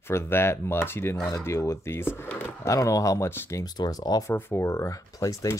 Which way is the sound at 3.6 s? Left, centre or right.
Left.